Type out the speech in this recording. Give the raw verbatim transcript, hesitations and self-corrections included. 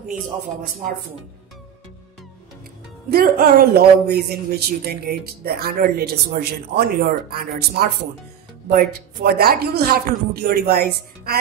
Of our smartphone. There are a lot of ways in which you can get the Android latest version on your Android smartphone, but for that you will have to root your device.